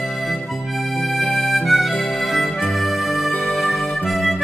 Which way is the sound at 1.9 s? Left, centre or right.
Left.